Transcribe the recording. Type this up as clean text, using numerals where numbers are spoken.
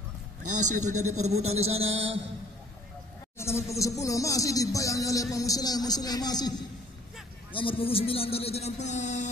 Masih terjadi perebutan di sana. Nomor punggung 10 masih dibayangi oleh Pak Musleh masih. Nomor punggung 9 dari Legion.